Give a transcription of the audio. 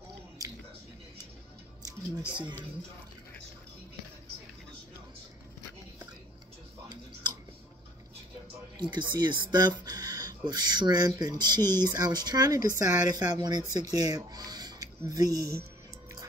Let me see. You can see it's stuffed with shrimp and cheese. I was trying to decide if I wanted to get the